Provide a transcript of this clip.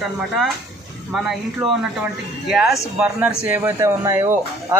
అనమాట. మన ఇంట్లో ఉన్నటువంటి గ్యాస్ బర్నర్స్ ఏవైతే ఉన్నాయో ఆ